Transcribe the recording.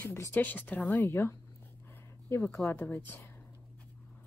Блестящей стороной ее и выкладываете.